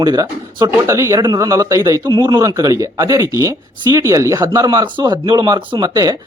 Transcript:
So totally 245 ಆಯಿತು 300 ಅಂಕಗಳಿಗೆ. ಅದೇ ರೀತಿ ಸಿಇಟಿಯಲ್ಲಿ 16 ಮಾರ್ಕ್ಸ್, 17 ಮಾರ್ಕ್ಸ್ ಮತ್ತೆ.